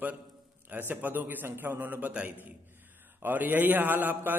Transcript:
पर ऐसे पदों की संख्या उन्होंने बताई थी। और यही हाल आपका।